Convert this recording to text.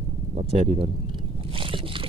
Top seri lur.